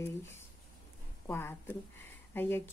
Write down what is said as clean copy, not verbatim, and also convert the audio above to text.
3, 4. Aí, aqui.